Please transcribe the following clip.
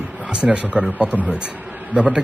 হাসিনা সরকারের পতন হয়েছে। ব্যাপারটা।